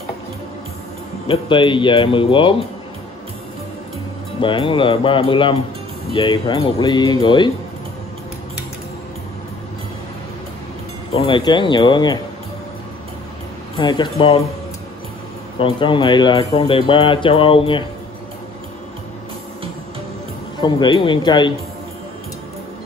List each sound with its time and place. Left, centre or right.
1.2 s speech: left
4.4 s speech: left
11.1 s speech: centre
13.7 s speech: centre
15.6 s speech: left
20.6 s speech: centre